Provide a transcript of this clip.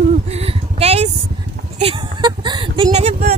Guys, tingnan niyo po.